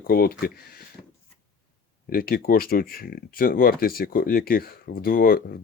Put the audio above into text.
Колодки, які коштують, це вартість яких в два,